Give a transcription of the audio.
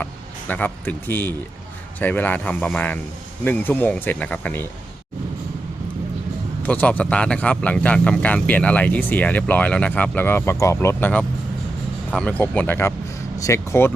นะครับถึงที่ใช้เวลาทำประมาณ 1 ชั่วโมงเสร็จนะครับคันนี้ ทดสอบสตาร์ทนะครับ หลังจากทำการเปลี่ยนอะไหล่ที่เสียเรียบร้อยแล้วนะครับ แล้วก็ประกอบรถนะครับ ทำให้ครบหมดนะครับ เช็คโค้ด